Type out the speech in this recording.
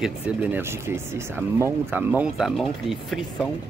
Indescriptible l'énergie qu'il y a ici. Ça monte, ça monte, ça monte, les frissons.